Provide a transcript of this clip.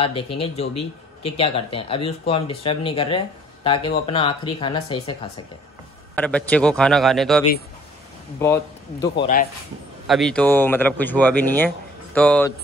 देखेंगे जो भी कि क्या करते हैं। अभी उसको हम डिस्टर्ब नहीं कर रहे ताकि वो अपना आखिरी खाना सही से खा सके। हमारे बच्चे को खाना खाने तो अभी बहुत दुख हो रहा है, अभी तो मतलब कुछ हुआ भी नहीं है। तो।